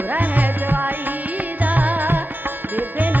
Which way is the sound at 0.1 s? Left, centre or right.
Right.